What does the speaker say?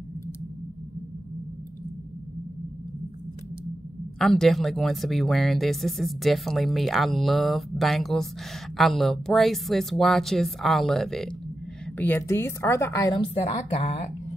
I'm definitely going to be wearing this. This is definitely me. I love bangles. I love bracelets, watches, all of it. But yeah, these are the items that I got.